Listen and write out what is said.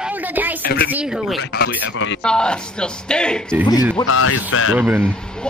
Roll the dice and see who wins. Ever. Ah, it still stinks. He's bad. Rubbing.